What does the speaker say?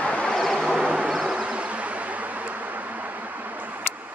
(no speech)